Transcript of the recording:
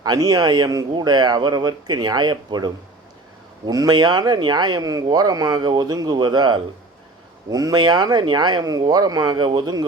அநியாயம் கூட அவரவர்க்கு நியாயப்படும். உண்மையான நியாயம் ஓரமாக ஒதுங்குவதால், உண்மையான நியாயம் ஓரமாக.